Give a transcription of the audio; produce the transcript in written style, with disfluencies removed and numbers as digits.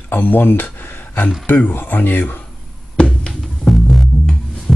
And wand and boo on you.